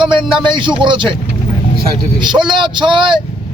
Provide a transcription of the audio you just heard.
নামে ইস্যু করেছে। 16/6।